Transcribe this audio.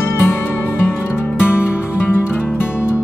(no speech)